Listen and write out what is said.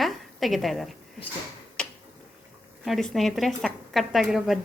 ತೆಗಿತಾ ಇದ್ದಾರೆ. ಅಷ್ಟೇ. ನೋಡಿ ಸ್ನೇಹಿತರೆ, ಸಖತ್ತಾಗಿರೋ ಬಜ್ಜಿ.